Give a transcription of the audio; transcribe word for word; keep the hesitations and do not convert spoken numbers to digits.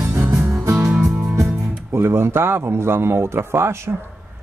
Vou levantar, vamos lá numa outra faixa.